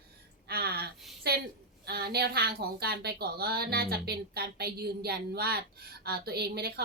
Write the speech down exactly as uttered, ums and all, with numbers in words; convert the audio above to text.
อ่าเส้นอ่าแนวทางของการไปเกาะก็น่าจะเป็นการไปยืนยันว่าอ่าตัวเองไม่ได้เข้า